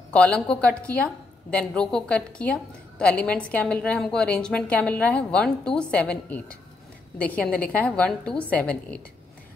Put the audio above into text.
Column को cut किया, then रो को कट किया, तो एलिमेंट्स क्या मिल रहे हैं हमको, अरेंजमेंट क्या मिल रहा है, 1 2 7 8। देखिए हमने लिखा है 1 2 7 8।